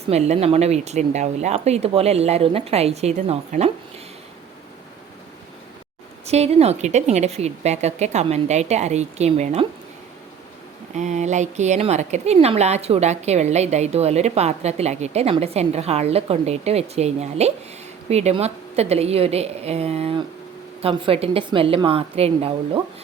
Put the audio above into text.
സ്മെല്ലും നമ്മുടെ വീട്ടിലുണ്ടാവില്ല. അപ്പോൾ ഇതുപോലെ എല്ലാവരും ഒന്ന് ട്രൈ ചെയ്ത് നോക്കണം. ചെയ്ത് നോക്കിയിട്ട് നിങ്ങളുടെ ഫീഡ്ബാക്കൊക്കെ കമൻറ്റായിട്ട് അറിയിക്കുകയും വേണം. ലൈക്ക് ചെയ്യാനും മറക്കരുത്. ഇനി നമ്മൾ ആ ചൂടാക്കിയ വെള്ളം ഇതുപോലെ ഒരു പാത്രത്തിലാക്കിയിട്ട് നമ്മുടെ സെൻട്രൽ ഹാളിൽ കൊണ്ടുപോയിട്ട് വെച്ച് കഴിഞ്ഞാൽ വീട് മൊത്തത്തിൽ ഈ ഒരു കംഫർട്ടിന്റെ സ്മെല്ല് മാത്രമേ ഉണ്ടാവുള്ളൂ.